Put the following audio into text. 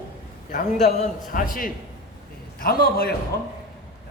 양당은 사실 담합하여.